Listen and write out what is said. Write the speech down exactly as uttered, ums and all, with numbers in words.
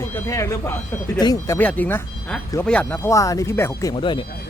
กระแทกหรือเปล่า จริงๆแต่ประหยัดจริงนะ ฮะ ถือว่าประหยัดนะ เพราะว่าอันนี้พี่แบกเขาเก่งมาด้วยเนี่ย